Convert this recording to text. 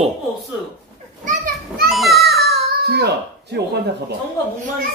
없어요. 지우야, 지우 오빠한테 가봐. 정과 목만.